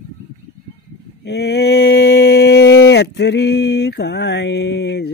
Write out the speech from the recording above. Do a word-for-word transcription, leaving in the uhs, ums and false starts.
ए अतरी काय।